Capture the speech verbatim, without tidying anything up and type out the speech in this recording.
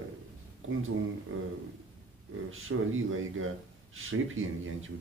公众呃呃设立了一个食品研究。